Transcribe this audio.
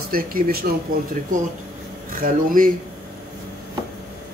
סטייקים, יש לנו פה אנטריקוט, חלומי.